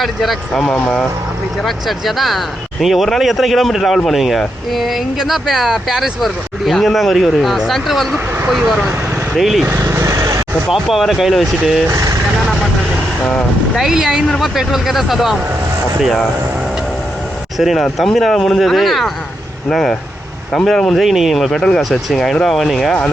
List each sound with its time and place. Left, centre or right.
0.0 s speech: centre
0.7 s speech: left
1.6 s speech: centre
9.3 s speech: centre
9.8 s vehicle: right
10.7 s speech: centre
13.7 s speech: centre
17.6 s speech: centre
21.0 s speech: centre